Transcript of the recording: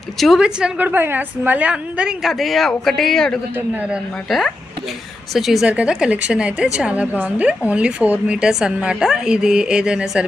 చూపించడానికి కూడా భయం వేస్తుంది. మళ్ళీ అందరు ఇంకా అదే ఒకటే అడుగుతున్నారు అనమాట. సో చూసారు కదా, కలెక్షన్ అయితే చాలా బాగుంది. ఓన్లీ 4 మీటర్స్ అనమాట ఇది. ఏదైనా సరే.